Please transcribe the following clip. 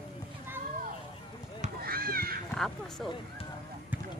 Apa so?